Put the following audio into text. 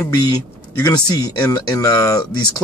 You're gonna see in these clips.